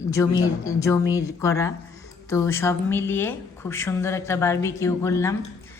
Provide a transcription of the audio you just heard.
জমির করা। তো সব মিলিয়ে খুব সুন্দর একটা বারবিকিউ করলাম।